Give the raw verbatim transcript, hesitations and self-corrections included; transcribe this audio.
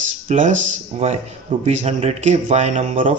Plus Y, rupees hundred के Y number of.